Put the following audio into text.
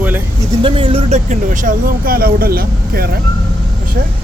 അതുപോലെ ഇതിന്റെ മേളിലൊരു ഡെക്ക് ഉണ്ട്, പക്ഷെ അത് നമുക്ക് അലൗഡ് അല്ല കയറാൻ. പക്ഷേ